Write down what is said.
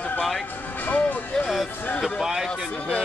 The bike. Oh yeah, I see that. The bike and the